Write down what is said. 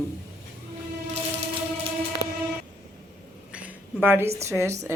Barish threads.